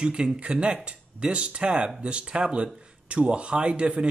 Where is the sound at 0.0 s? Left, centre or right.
Right.